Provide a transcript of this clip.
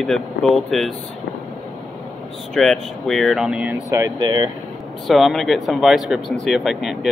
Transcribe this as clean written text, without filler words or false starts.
The bolt is stretched weird on the inside there. So I'm gonna get some vice grips and see if I can't get